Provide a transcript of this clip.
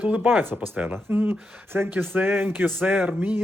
Улыбается постоянно. Thank you, thank you, sir, me.